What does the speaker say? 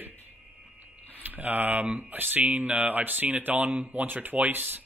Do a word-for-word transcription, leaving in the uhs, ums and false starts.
Um, I've seen uh, I've seen it done once or twice.